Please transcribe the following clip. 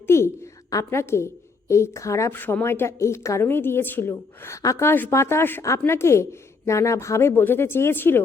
আপনাকে এই খারাপ সময়টা এই কারণেই দিয়েছিল। আকাশ বাতাস আপনাকে নানাভাবে বোঝাতে চেয়েছিল।